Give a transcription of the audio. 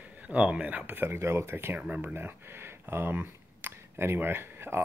Oh man, how pathetic do I looked? I can't remember now. Anyway,